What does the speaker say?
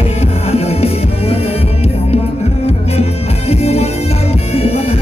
หน่อยเดียวว่าใจผมเดียววันหา มีวันใดที่วัน